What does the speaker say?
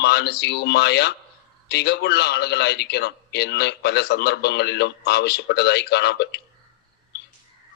മാനസികവുമായ തികവുള്ള ആളുകളായിരിക്കണം എന്ന് പല സന്ദർഭങ്ങളിലും ആവശ്യപ്പെട്ടതായി കാണാൻ പറ്റും.